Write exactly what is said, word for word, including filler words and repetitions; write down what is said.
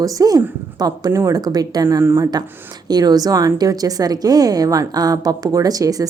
పోసి పప్పుని ఉడకబెట్టాను అనమాట. ఈరోజు ఆంటీ వచ్చేసరికి పప్పు కూడా చేసేసాను.